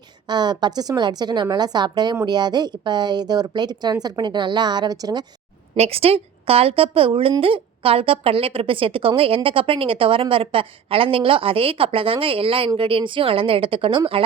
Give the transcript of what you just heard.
பச்சை சுமல் அடிச்சுட்டு நம்மளால் சாப்பிடவே முடியாது. இப்போ இதை ஒரு பிளேட்டுக்கு ட்ரான்ஸ்ஃபர் பண்ணிவிட்டு நல்லா ஆற வச்சுருங்க. நெக்ஸ்ட்டு 1/4 கப் உளுந்து, 1/4 கப் கடலைப்பருப்பு சேர்த்துக்கோங்க. எந்த கப்பில் நீங்கள் துவரம் பருப்பை அளந்தீங்களோ அதே கப்பில் தாங்க எல்லா இன்க்ரீடியன்ஸையும் அளந்து எடுத்துக்கணும்.